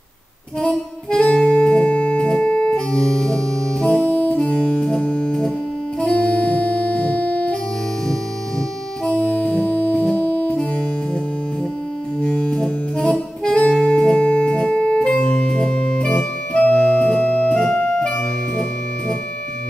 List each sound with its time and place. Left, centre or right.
1.1 s music: centre
9.2 s music: centre
10.1 s music: left
12.2 s music: centre